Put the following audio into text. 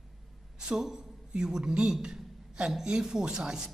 So you would need an A4 size.